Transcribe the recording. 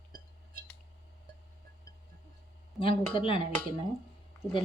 ഞാൻ കുക്കറിലാണ് വയ്ക്കുന്നത്.